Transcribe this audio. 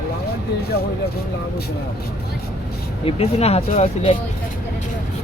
ইবনে সিনা হাসপাতাল সিলেট।